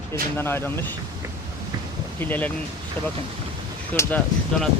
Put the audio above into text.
Birbirinden ayrılmış. Pilyelerin işte bakın şurada şu donatı.